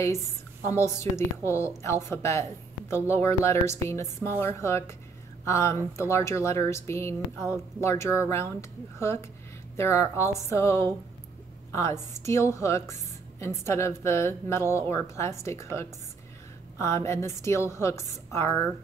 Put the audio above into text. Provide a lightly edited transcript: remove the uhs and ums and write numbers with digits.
Almost through the whole alphabet, the lower letters being a smaller hook, the larger letters being a larger around hook. There are also steel hooks instead of the metal or plastic hooks, and the steel hooks are